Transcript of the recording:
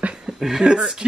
Excuse